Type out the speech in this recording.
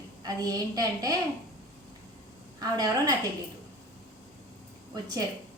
అది ఏంటంటే ఆవిడెవరో నాకు తెలియదు, వచ్చారు.